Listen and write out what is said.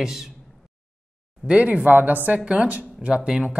Derivada secante, já tem no